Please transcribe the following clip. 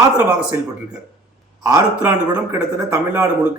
ஆதரவாக செயல்பட்டிருக்கார். ஆருத்ரா நிறுவனம் கிட்டத்தட்ட தமிழ்நாடு முழுக்க